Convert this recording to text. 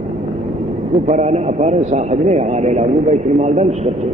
Bu paranı aparın sahibine ihale elə. Bu Beytülmaldan çıxıbdır.